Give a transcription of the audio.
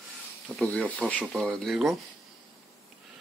Θα το διορθώσω τώρα λίγο.